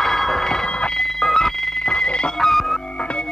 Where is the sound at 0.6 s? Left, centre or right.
Centre.